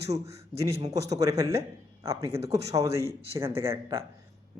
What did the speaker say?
জিনিস মুখস্থ করে ফেললে আপনি কিন্তু খুব সহজেই সেখান থেকে একটা।